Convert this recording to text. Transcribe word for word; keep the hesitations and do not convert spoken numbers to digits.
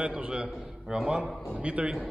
Уже Роман, Дмитрий.